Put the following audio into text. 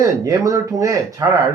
예문을 통해 잘 알.